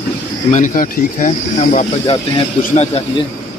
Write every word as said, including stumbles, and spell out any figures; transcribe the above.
तो मैंने कहा ठीक है, हम वापस जाते हैं, पूछना चाहिए।